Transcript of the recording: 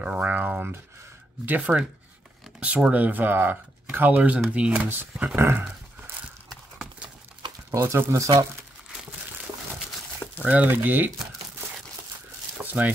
Around different sort of colors and themes. Well, let's open this up right out of the gate. It's nice.